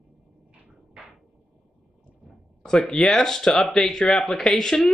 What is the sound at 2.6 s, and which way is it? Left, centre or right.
Speech, centre.